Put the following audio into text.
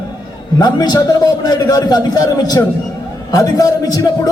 నమ్మి చంద్రబాబు నాయుడు గారికి అధికారం ఇచ్చారు. అధికారం ఇచ్చినప్పుడు.